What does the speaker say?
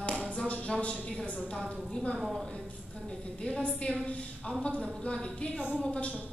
Žal še teh rezultatov nimamo, je kar nekaj dela s tem, ampak na podlagi tega bomo pač lahko.